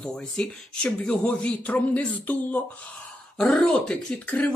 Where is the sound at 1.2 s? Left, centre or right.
Left.